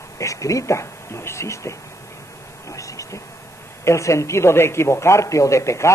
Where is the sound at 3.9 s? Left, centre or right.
Left.